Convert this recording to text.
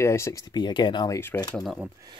60p, again, AliExpress on that one.